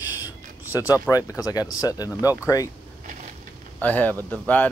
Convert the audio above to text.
Sits upright because I got it set in a milk crate. I have a divider.